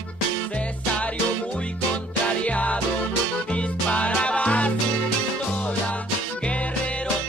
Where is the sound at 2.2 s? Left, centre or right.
Left.